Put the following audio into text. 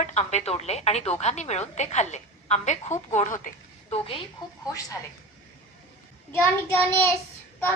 आंबे तोडले आणि दोघांनी मिळून ते खाल्ले. आंबे खूप गोड होते. दोघेही खूप खुश झाले. Johnny, Johnny, yes.